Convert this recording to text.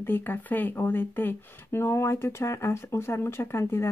café o de té. No hay que usar mucha cantidad.